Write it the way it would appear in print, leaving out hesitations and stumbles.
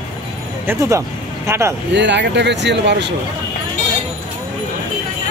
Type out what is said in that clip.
এত দাম কাঁঠাল? এর আগেরটা বেশি হলো 1200।